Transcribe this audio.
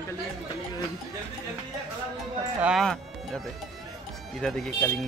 हाँ जाते इधर देखिए कलिंग।